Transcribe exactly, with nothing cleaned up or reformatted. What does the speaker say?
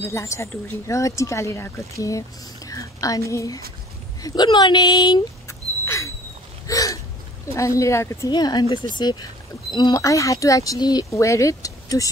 लाछा डोरी र टिका लिएर आएको थिएँ। अनि गुड मर्निङ, अनि लिएर आएको थिएँ। अनि त्यसपछि I had to actually wear it to.